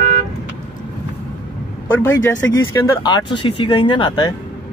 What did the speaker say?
और भाई जैसे कि इसके अंदर 800 सीसी का इंजन आता है।